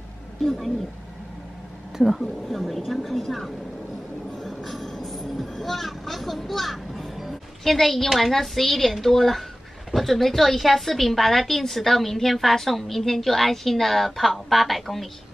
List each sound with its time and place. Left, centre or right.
0.4 s a woman's voice: centre
2.5 s a woman's voice: centre
4.4 s vehicle: centre
7.6 s a woman's voice: centre